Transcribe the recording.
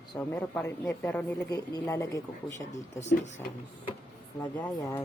So, meron pa rin, pero nilalagay ko po siya dito sa isang lagayan.